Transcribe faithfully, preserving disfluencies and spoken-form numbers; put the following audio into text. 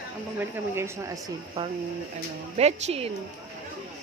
Ang bumili kami guys ng asin pang ano, betchin.